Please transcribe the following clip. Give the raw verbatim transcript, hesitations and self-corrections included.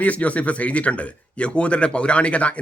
Joseph's എഴുതിയിട്ടുണ്ട്, യഹൂദരുടെ പൗരാണികത.